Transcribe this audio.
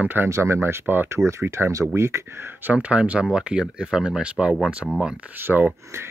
Sometimes I'm in my spa 2 or 3 times a week. Sometimes I'm lucky if I'm in my spa once a month. So